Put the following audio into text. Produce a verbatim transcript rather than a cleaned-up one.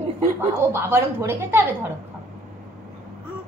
ও বাবা, এরকম ধরে খেতে হবে, ধরো খাও।